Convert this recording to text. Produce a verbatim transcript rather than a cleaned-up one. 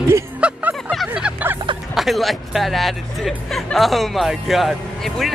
I like that attitude. Oh my God. If we didn't